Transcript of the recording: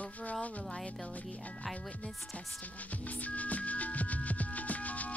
Overall reliability of eyewitness testimonies.